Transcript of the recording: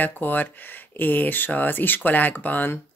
Délkor, és az iskolákban.